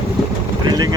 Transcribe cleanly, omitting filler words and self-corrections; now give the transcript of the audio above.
Thrilling.